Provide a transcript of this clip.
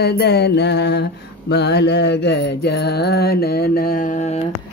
Balagajanana.